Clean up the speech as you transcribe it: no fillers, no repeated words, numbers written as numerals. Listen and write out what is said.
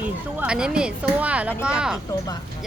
อันนี้หมี่ซั่วแล้วก็ ยากิโซบะ